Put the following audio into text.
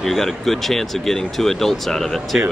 You got a good chance of getting two adults out of it too.